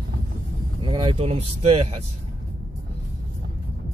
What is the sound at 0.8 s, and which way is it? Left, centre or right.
Speech, right.